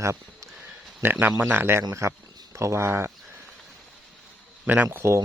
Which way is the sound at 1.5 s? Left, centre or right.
Right.